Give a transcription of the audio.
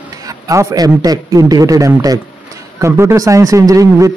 of MTech, integrated MTech. Computer science engineering with